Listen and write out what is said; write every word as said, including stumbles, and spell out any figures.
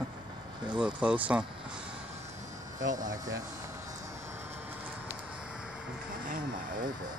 Yeah, a little close, huh? Felt like that. I'm kinda out of my over.